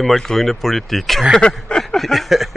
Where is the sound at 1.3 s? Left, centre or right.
Centre.